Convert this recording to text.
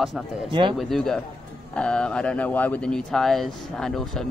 Enough to stay with Ugo. I don't know why with the new tyres and also.